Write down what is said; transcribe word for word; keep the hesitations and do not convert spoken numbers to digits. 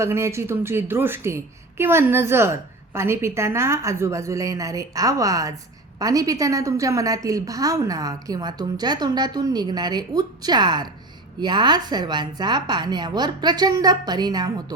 बघण्याची तुमची दृष्टी किंवा नजर, पाणी पिताना आजूबाजूला येणारे आवाज, पाणी पिताना तुमच्या मनातील भावना किंवा तुमच्या तोंडातून निघणारे उच्चार, या सर्वांचा पाण्यावर प्रचंड परिणाम होतो.